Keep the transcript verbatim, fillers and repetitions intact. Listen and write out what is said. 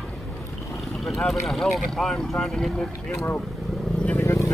I've been having a hell of a time trying to get this camera to get a good